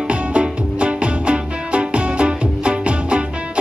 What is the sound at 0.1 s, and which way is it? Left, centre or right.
Music, right.